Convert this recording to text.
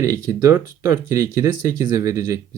2 4, 4 kere 2 de 8'e verecek.